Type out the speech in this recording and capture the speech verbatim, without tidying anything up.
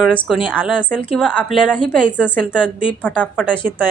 वेळेस कोणी आलं असेल किंवा आपल्यालाही प्यायचं असेल तर अगदी फटाफट अशी तयार.